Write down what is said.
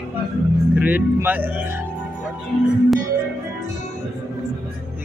Great.